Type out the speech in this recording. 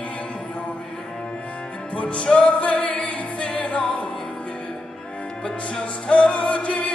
In your ear. You put your faith in all you hear, but just how deep.